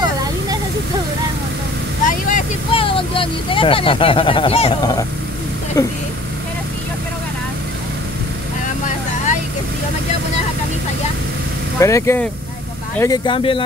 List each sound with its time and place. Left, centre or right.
0.0 s a sound: centre
2.0 s vehicle: left
2.8 s speech: left
11.8 s speech: centre